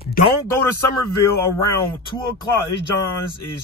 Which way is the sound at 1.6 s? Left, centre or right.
Centre.